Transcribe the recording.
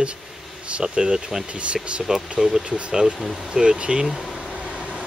Saturday the 26th of October 2013.